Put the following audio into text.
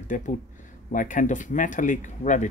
They put like kind of metallic rabbit.